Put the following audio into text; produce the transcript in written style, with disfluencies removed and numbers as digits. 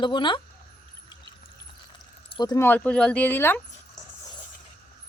দেবো না, প্রথমে অল্প জল দিয়ে দিলাম।